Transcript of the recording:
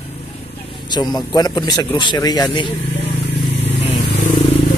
So magkuha na pud mi sa grocery ani.